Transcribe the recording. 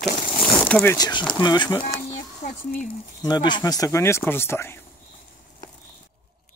To wiecie, że my byśmy z tego nie skorzystali.